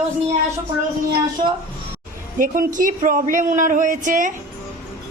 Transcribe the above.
Close নিয়ে আসো, close নিয়ে আসো। দেখুন কি প্রবলেম ওনার হয়েছে।